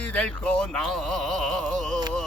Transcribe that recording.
될 거나.